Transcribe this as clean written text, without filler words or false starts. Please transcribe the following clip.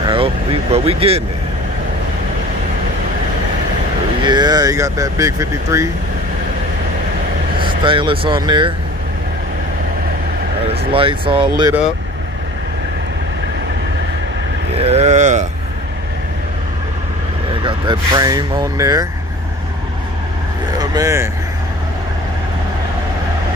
But we getting it. Yeah, you got that big 53 stainless on there. Got his lights all lit up. Yeah. They got that frame on there. Yeah, man.